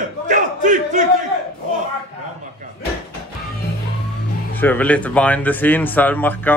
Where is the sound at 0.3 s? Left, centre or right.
Right.